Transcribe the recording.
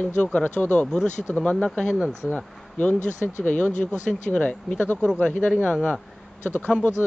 上からちょうどブルーシートの真ん中辺なんですが、40センチが45センチぐらい見たところから左側がちょっと陥没。